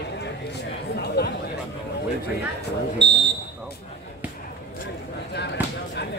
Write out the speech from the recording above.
Waves it, Parisian.